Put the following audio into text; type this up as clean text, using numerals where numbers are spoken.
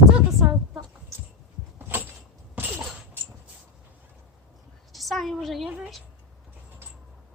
Co to salto? Czasami może nie wyjść.